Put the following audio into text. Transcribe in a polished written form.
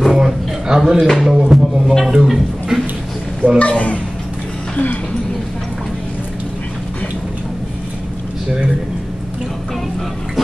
Doing. I really don't know what I'm gonna do, but say that again.